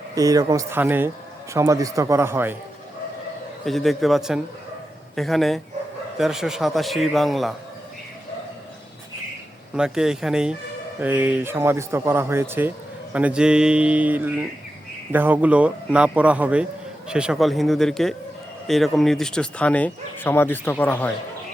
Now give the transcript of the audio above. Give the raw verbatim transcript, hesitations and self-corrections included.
এই রকম স্থানে সমাধিস্থ করা হয়। এই যে দেখতে পাচ্ছেন, এখানে তেরোশো সাতাশি বাংলা, ওনাকে এখানেই এই সমাধিস্থ করা হয়েছে। মানে যেই দেহগুলো না পড়া হবে সে সকল হিন্দুদেরকে এইরকম নির্দিষ্ট স্থানে সমাধিস্থ করা হয়।